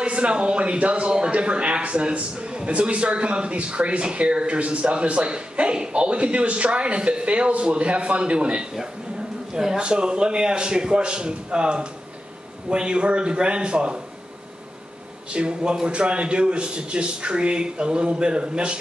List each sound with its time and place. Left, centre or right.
0.0 s a man's voice: right
9.5 s a man's voice: centre
9.8 s a man's voice: right
15.2 s a man's voice: right